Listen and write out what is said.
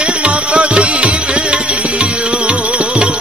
માતાજી ભેળીઓ.